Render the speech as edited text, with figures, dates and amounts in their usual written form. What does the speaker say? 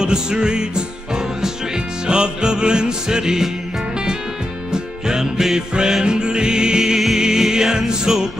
The streets of Dublin City can be friendly and so.